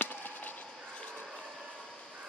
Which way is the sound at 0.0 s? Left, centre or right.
Left.